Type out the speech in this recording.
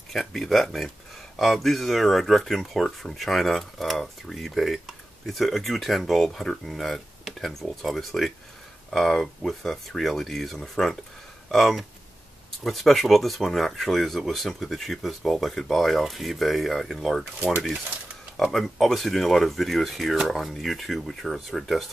Can't beat that name. These are a direct import from China through eBay. It's a Guten bulb, 110 volts obviously, with 3 LEDs on the front. What's special about this one actually is it was simply the cheapest bulb I could buy off eBay in large quantities. I'm obviously doing a lot of videos here on YouTube, which are sort of desktop.